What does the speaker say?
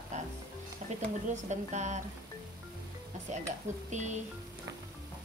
Atas. Tapi tunggu dulu sebentar, masih agak putih.